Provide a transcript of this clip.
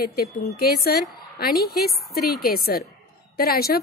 ते पुंकेसर आणि हे स्त्रीकेसर. तर अशा.